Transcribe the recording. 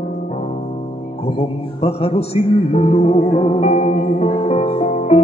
Como un pájaro sin luz.